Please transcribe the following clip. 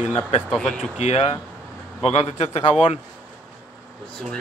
Una apestosa chuquía. ¿Por qué no te echaste jabón? Pues un